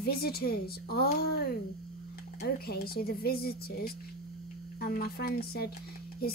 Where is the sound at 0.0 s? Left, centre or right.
Left.